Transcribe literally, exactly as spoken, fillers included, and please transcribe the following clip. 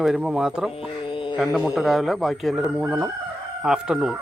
വരുമ്പോൾ മാത്രം രണ്ട് മുട്ട രാവിലെ, ബാക്കി എല്ലാവരും മൂന്നെണ്ണം ആഫ്റ്റർനൂൺ.